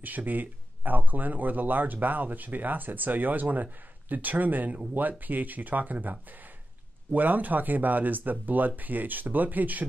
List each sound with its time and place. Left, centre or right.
0.0 s speech: right